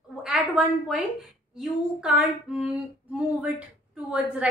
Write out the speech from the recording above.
At one point you can't move it towards right.